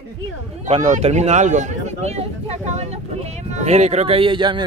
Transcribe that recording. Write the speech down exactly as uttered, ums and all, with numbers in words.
Cuando termina algo. Se acaban los problemas. Mire, creo que ahí ya, mire.